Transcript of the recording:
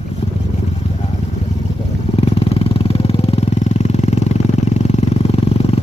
(no speech)